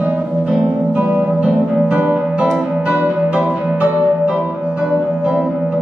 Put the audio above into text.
(no speech)